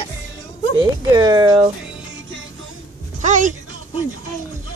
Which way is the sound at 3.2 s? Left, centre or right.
Right.